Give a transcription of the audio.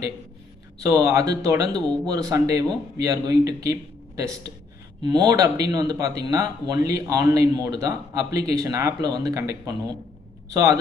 So அது தொடர்ந்து ஒவ்வொரு சண்டேவும் we are going to keep test mode அப்படின்னு வந்து பார்த்திங்கன்னா only online mode தான், அப்ளிகேஷன் ஆப்பில் வந்து கண்டக்ட் பண்ணுவோம். ஸோ அது.